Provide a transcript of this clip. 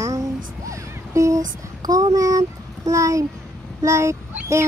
Guys, please comment, like, and